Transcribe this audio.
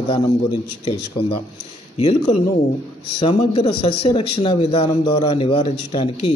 విధానం గురించి తెలుసుకుందాం. ఎలుకలను సమగ్ర సస్యరక్షణ విధానం ద్వారా నివారించడానికి.